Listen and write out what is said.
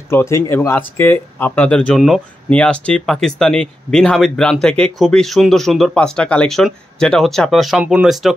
Clothing এবং আজকে আপনাদের জন্য নিয়ে আসছি পাকিস্তানি বিন হামিদ ব্র্যান্ড থেকে খুবই সুন্দর সুন্দর পাঁচটা কালেকশন, যেটা হচ্ছে আপনারা সম্পূর্ণ স্টক।